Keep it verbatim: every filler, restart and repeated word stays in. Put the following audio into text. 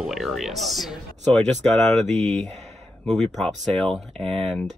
Hilarious. So I just got out of the movie prop sale, and